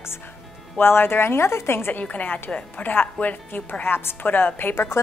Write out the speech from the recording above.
Well, are there any other things that you can add to it? What if you perhaps put a paper clip